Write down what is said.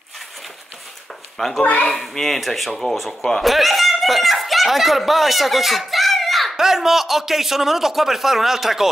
Manco mi entra sto coso qua. Ancora basta così. Fermo, ok, sono venuto qua per fare un'altra cosa.